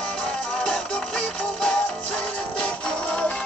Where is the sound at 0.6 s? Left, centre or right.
Centre.